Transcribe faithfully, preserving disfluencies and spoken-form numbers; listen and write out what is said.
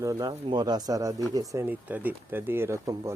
না, মরা চারা দিয়েছেন ইত্যাদি ইত্যাদি এরকম বলে।